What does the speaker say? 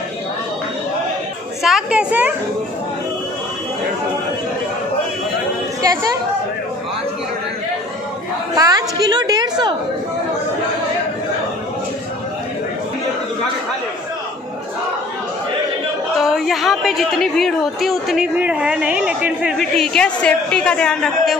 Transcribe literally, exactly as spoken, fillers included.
साग कैसे है? कैसे? पाँच किलो डेढ़ सौ। तो यहाँ पे जितनी भीड़ होती है उतनी भीड़ है नहीं, लेकिन फिर भी ठीक है, सेफ्टी का ध्यान रखते हुए।